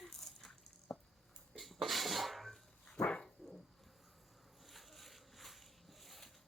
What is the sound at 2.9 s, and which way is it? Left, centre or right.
Dog, left.